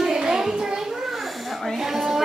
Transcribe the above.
That way.